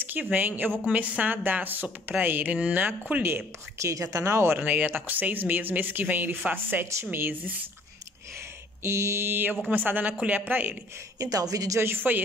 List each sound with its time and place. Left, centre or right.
0.0 s a woman's voice: right
3.7 s speech: right
4.6 s a woman's voice: right
8.8 s mantra: right
9.7 s a woman's voice: right
11.1 s a woman's voice: right
11.8 s a woman's voice: right